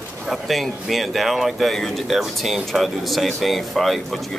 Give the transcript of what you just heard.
I think being down like that, every team try to do the same thing, fight, but you